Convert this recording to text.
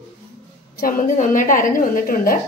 ചമ്മന്തി നന്നായിട്ട് അരഞ്ഞു വന്നിട്ടുണ്ട്.